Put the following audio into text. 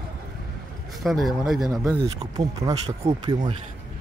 Stanemo negdje na benzinsku pumpu, nešto kupimo.